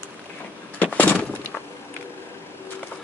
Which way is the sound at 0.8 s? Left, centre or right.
Left.